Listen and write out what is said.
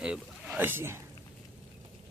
हे अशी.